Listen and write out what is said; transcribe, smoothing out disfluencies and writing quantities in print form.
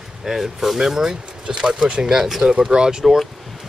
And for memory, just by pushing that instead of a garage door.